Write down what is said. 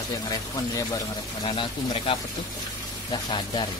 Yang respon dia baru ngerespon. Nah, tuh mereka apa tuh nggak sadar ya.